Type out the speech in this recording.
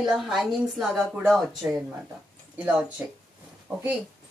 ఇలా హ్యాంగింగ్స్ లాగా కూడా వచ్చాయి అన్నమాట, ఇలా వచ్చాయి. ఓకే.